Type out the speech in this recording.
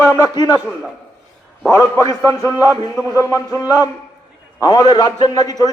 আমরা কি না শুনলাম, ভারত পাকিস্তান শুনলাম, হিন্দু মুসলমান শুনলাম, আমাদের রাজ্যের নাকি।